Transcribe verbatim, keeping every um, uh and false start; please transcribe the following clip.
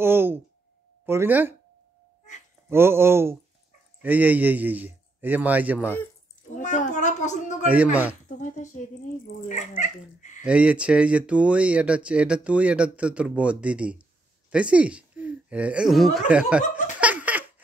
ও পড়বি না? ও ও এই এই এই এই এই যে মা, এই যে মা, পড়া পছন্দ করে। এই যে মা, তোমায় তো সেদিনই বললাম একদিন। এই হচ্ছে, এই যে তুই, এটা এটা তুই, এটা তো তোর বউ দিদি, দেখছিস? হুঁ করে।